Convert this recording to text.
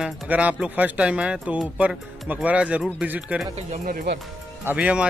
अगर आप लोग फर्स्ट टाइम आए तो ऊपर मकबरा ज़रूर विजिट करें। यमुना रिवर। अभी हम।